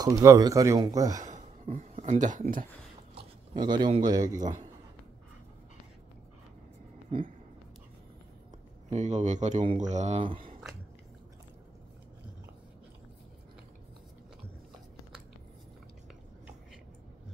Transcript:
거기가 왜 가려운 거야? 응? 앉아, 앉아. 왜 가려운 거야, 여기가? 응? 여기가 왜 가려운 거야?